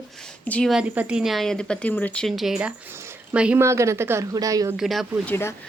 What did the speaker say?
జీవాధిపతి, న్యాయాధిపతి, మృత్యుంజయుడా, మహిమా ఘనతకు అర్హుడా, యోగ్యుడా, పూజ్యుడా.